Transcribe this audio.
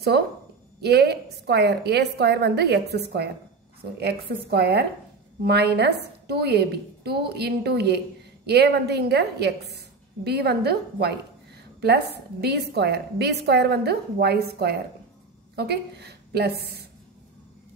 So a square வந்து x square. So x square minus 2ab, 2 into a, a வந்து இங்கே x, b வந்து y, plus b square, b square வந்து y square. Okay, plus.